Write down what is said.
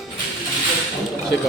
Check.